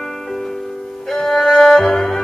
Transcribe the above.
(no speech)